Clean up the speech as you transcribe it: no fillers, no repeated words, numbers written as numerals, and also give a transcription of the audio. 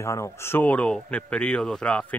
Solo nel periodo tra fine